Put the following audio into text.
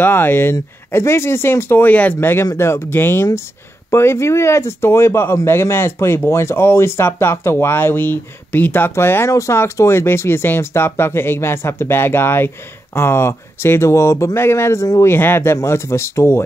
Guy, and it's basically the same story as Mega Man, the games. But if you realize the story about Mega Man is pretty boring. It's always stop Dr. Wily, beat Dr. Wily. I know Sonic's story is basically the same: stop Dr. Eggman, stop the bad guy, save the world. But Mega Man doesn't really have that much of a story.